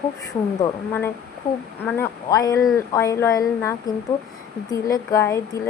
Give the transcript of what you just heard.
খুব সুন্দর, মানে খুব মানে oil oil oil না, কিন্তু দিলে গায়ে দিলে।